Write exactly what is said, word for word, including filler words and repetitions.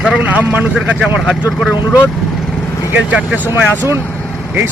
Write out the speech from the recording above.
সাধারণ আম মানুষের কাছে আমার হাত জোড় করে অনুরোধ, বিকেল চারটের সময় আসুন। এই।